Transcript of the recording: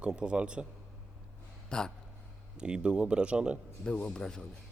Po walce? Tak. I był obrażony? Był obrażony.